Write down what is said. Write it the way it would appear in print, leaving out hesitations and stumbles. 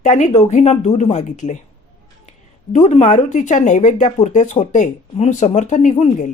त्यांनी दोघींना दूध मागितले. दूध मारुतीच्या नैवेद्यापुरतेच होते म्हणून समर्थ निघून गेले.